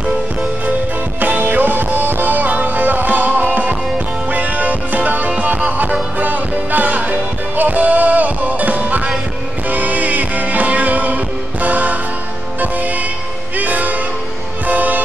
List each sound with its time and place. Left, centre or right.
1.2 s music: right
13.6 s music: right